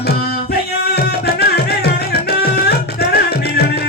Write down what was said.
செய்யா தன்னானே நானே நன்னா, தன்னானே நானே.